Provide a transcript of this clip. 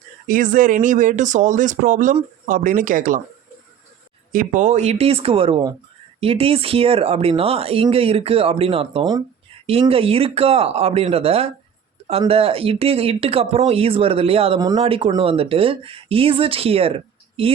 Is there any way to solve this problem அப்படின்னு கேட்கலாம். இப்போது இட் ஈஸ்க்கு வருவோம். It is here அப்படின்னா இங்கே இருக்குது அப்படின்னு அர்த்தம். இங்கே இருக்கா அப்படின்றத அந்த இட்டுக்கு அப்புறம் ஈஸ் வருது இல்லையா, அதை முன்னாடி கொண்டு வந்துட்டு is it here?